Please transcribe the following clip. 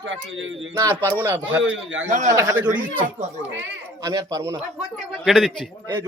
না, আর পারবো না, হাতে জড়িয়ে দিচ্ছি, আমি আর পারবো না। কেটে দিচ্ছি।